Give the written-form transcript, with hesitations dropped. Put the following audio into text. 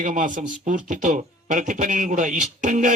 మాసం స్ఫూర్తితో ప్రతి పనిని కూడా ఇష్టంగా.